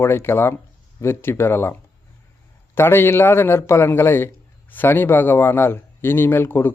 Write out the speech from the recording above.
உழைக்கலாம், வெற்றி பெறலாம். தடையில்லாத நற்பலன்களை சனி பகவானால் இனிமேல் கொடுக்க.